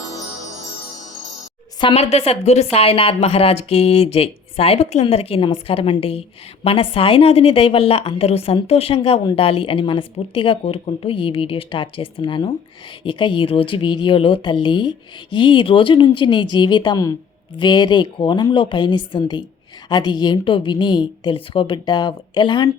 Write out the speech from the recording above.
సమర్థ సద్గురు సాయినాథ్ మహారాజ్కి జై. సాయి భక్తులందరికీ నమస్కారం అండి. మన సాయినాథుని దయ వల్ల అందరూ సంతోషంగా ఉండాలి అని మనస్ఫూర్తిగా కోరుకుంటూ ఈ వీడియో స్టార్ట్ చేస్తున్నాను. ఇక ఈరోజు వీడియోలో తల్లి, ఈ రోజు నుంచి నీ జీవితం వేరే కోణంలో పయనిస్తుంది. అది ఏంటో విని తెలుసుకో బిడ్డ. ఎలాంటి